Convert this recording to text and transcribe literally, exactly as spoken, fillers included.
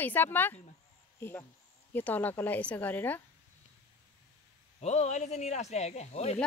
हिसाबमा। यो तलकोलाई यसो गरेर। हो, अहिले चाहिँ निराश ल्यायो क्या। हो। ल।